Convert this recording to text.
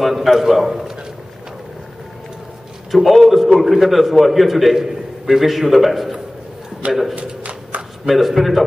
As well. To all the school cricketers who are here today, we wish you the best. May the spirit of